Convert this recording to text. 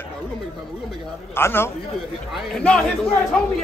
We gonna make it happen. We gonna make it happen. I know. No, his words homie.